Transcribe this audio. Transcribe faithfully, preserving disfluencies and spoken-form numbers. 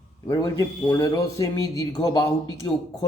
এবার বলছে পনেরো সেমি দীর্ঘ বাহুটিকে অক্ষ।